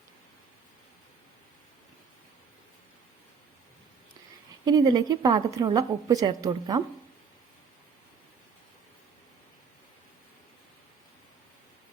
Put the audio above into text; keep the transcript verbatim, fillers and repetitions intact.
ഇനി ഇതിലേക്ക് പാകത്തിനുള്ള ഉപ്പ് ചേർത്ത് കൊടുക്കാം.